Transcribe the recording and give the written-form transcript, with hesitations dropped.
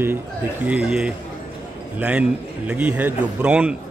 देखिए ये लाइन लगी है जो ब्राउन।